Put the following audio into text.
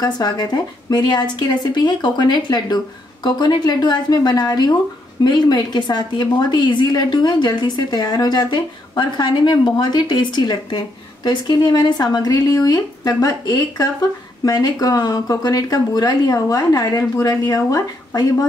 का स्वागत है। मेरी आज की रेसिपी है कोकोनट लड्डू। कोकोनट लड्डू आज मैं बना रही हूँ मिल्क मेड के साथ। ये बहुत ही इजी लड्डू है, जल्दी से तैयार हो जाते हैं और खाने में बहुत ही टेस्टी लगते हैं। तो इसके लिए मैंने सामग्री ली हुई है। लगभग 1 कप मैंने कोकोनट का बूरा लिया हुआ है, नारियल बूरा लिया हुआ है और ये बहुत